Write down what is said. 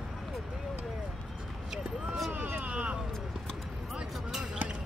Be aware that this is.